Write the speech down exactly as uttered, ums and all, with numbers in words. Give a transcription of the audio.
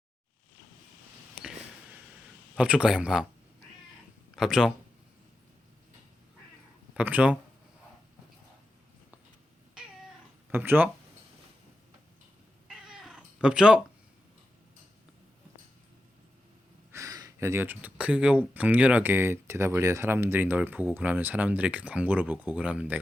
밥 줄까, 형 밥? 밥 줘? 밥 줘? 밥 줘? 밥 줘? 야, 네가 좀 더 크게 격렬하게 대답을 해야 사람들이 널 보고 그러면 사람들에게 광고를 보고 그러면 내가.